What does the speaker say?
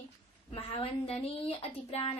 महावंदनीय अतिप्राण.